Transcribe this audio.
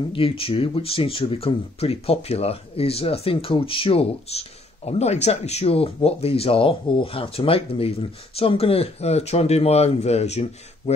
YouTube, which seems to have become pretty popular, is a thing called shorts. I'm not exactly sure what these are or how to make them even, so I'm going to try and do my own version.